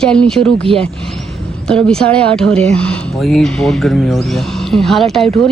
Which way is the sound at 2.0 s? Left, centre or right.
Centre.